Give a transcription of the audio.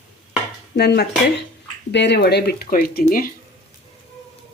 ನಾನು ಮತ್ತೆ ಬೇರೆ ವಡೆ ಬಿಟ್ಕೊಳ್ತೀನಿ.